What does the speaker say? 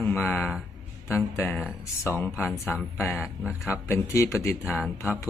มาตั้งแต่ 2038 นะครับ เป็นที่ประดิษฐานพระพุ